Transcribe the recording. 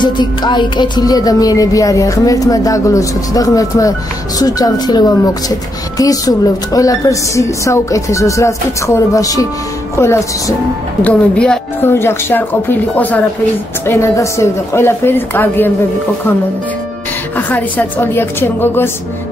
ისეთი კაი, კეთილი ადამიანები არიან. ღმერთმა დაგლოცოთ და ღმერთმა სულ ჯანმრთელობა მოგცეთ. გისურვებთ ყველაფერს საუკეთესოს, რაც კი ცხოვრებაში ყველასთვის მდომებია. თქვენ ოჯახში არ ყოფილიყოს არაფერი წყენა და სევდა, ყველაფერი კარგი ამბები გქონოდეთ. ახალი საწოლი აქვს ჩემ გოგოს.